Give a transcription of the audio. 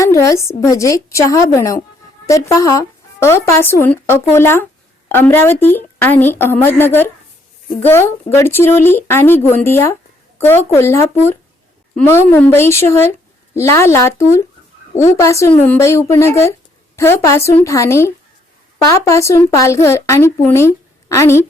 रस, भजे, चहा बनव. तर पहा, अ पासून अकोला, अमरावती आणि अहमदनगर, ग गडचिरोली आणि गोंदिया, क कोल्हापूर, म मुंबई शहर, ला लातूर, उ पासून मुंबई उपनगर, ठ पासून ठाणे, पा पासून पालघर आणि पुणे आणि.